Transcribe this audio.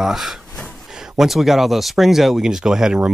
Off. Once we got all those springs out, we can just go ahead and remove.